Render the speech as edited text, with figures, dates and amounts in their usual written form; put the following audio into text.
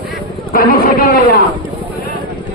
10 సెకండ్లు అయ్యా.